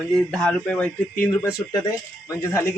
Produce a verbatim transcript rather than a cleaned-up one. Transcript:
म्हणजे दहा रुपये वाईट तीन रुपये सुटतात आहे. म्हणजे झाले.